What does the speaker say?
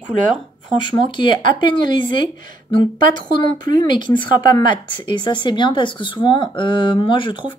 Couleur, franchement, qui est à peine irisée, donc pas trop non plus, mais qui ne sera pas mat. Et ça c'est bien parce que souvent, moi je trouve